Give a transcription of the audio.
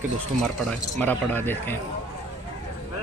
दोस्तों मरा पड़ा है, देखें।